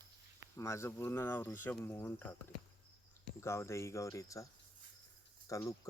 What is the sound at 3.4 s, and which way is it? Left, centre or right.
Speech, left.